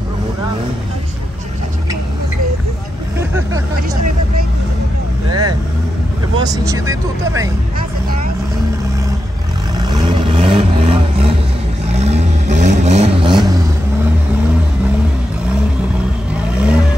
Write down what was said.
Procurar. A gente já te viu algumas vezes. A gente também vai pra Ibiza. É, eu vou sentido Itu também. Ah, você tá sentindo?